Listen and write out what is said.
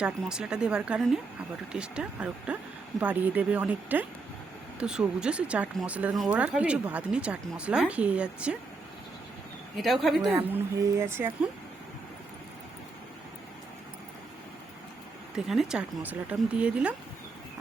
চাট মশলাটা দেওয়ার কারণে আবারও টেস্টটা আর একটা বাড়িয়ে দেবে অনেকটাই। তো সবুজও সে চাট মশলা, ওর আর কিছু বাদ নেই, চাট মশলাও খেয়ে যাচ্ছে। এটাও খাবি তো? এমন হয়ে গেছে এখন। তো এখানে চাট মশলাটা আমি দিয়ে দিলাম।